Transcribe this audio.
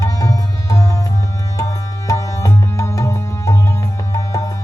(no speech)